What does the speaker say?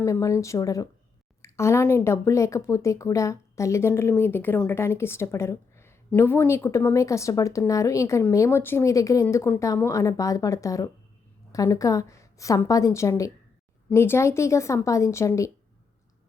మిమ్మల్ని చూడరు. అలానే డబ్బు లేకపోతే కూడా తల్లిదండ్రులు మీ దగ్గర ఉండటానికి ఇష్టపడరు. నువ్వు నీ కుటుంబమే కష్టపడుతున్నారు, ఇంకా మేమొచ్చి మీ దగ్గర ఎందుకుంటామో అని బాధపడతారు. కనుక సంపాదించండి, నిజాయితీగా సంపాదించండి.